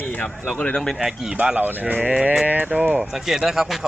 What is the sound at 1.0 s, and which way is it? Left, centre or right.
Speech, centre.